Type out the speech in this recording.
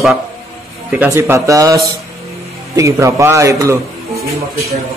Pak, dikasih batas tinggi berapa gitu loh. Ini maksudnya.